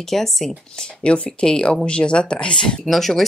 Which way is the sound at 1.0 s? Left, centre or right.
Centre.